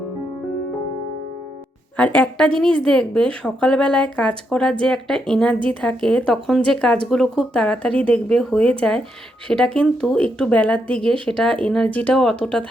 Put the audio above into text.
আর একটা জিনিস দেখবে, সকালবেলায় কাজ করার যে একটা এনার্জি থাকে, তখন যে কাজগুলো খুব তাড়াতাড়ি দেখবে হয়ে যায়, সেটা কিন্তু একটু বেলার দিকে সেটা এনার্জিটাও অতটা।